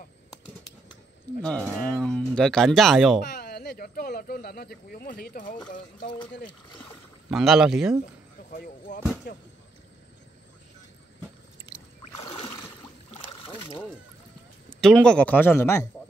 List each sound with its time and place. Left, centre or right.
1.4 s speech: centre
3.3 s speech: left
7.2 s speech: centre
8.5 s speech: left
12.2 s a sound: left
13.3 s boat: left
14.8 s speech: centre